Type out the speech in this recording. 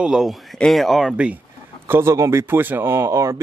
Solo and R&B. Cuzzo gonna be pushing on R&B.